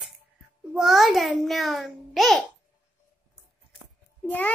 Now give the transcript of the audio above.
World Environment Day. ഞാൻ.